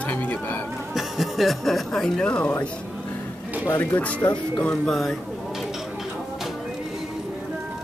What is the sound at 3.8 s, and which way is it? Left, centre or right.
Speech, left.